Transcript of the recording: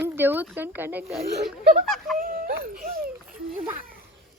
ದೆವ್ವದ ಕಣ್ ಕಣ್ಣೆ.